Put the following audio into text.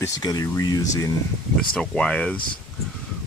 Basically reusing the stock wires.